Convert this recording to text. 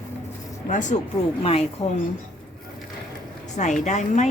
วสุปลูกใหม่คง ใส่ได้ไม่